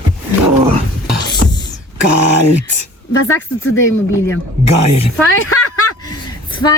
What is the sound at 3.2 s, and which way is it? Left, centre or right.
Speech, left.